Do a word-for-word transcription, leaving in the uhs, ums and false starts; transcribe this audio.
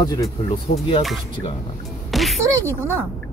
에너지를 별로 소비하고 싶지가 않아. 너 쓰레기구나.